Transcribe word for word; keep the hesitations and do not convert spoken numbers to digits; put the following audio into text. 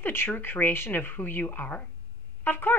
The true creation of who you are? Of course.